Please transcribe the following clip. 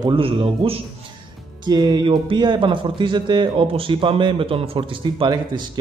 Πολλούς λόγους και η οποία επαναφορτίζεται, όπως είπαμε, με τον φορτιστή που παρέχεται στη.